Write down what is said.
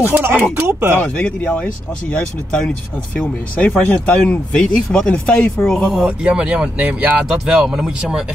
Gewoon allemaal kloppen. Trouwens, weet je wat ideaal is? Als hij juist in de tuin iets aan het filmen is. Stel je voor, als je in de tuin, weet ik veel wat, in de vijver of wat. Oh, ja, maar nee, ja, dat wel. Maar dan moet je zeg maar echt.